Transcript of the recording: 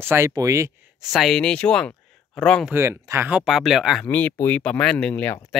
ใส่ปุ๋ยใส่ในช่วงรองพื้น ถ้าเฮาปรับแล้ว มีปุ๋ยประมาณหนึ่งแล้ว แต